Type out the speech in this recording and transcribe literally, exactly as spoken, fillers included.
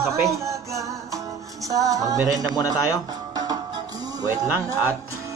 Kape. Magmerenda muna tayo. Wait lang at.